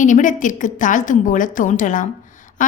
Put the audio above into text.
நிமிடத்திற்கு தாழ்த்தும் போல தோன்றலாம்.